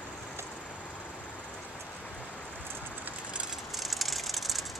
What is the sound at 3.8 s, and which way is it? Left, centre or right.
Vehicle, centre.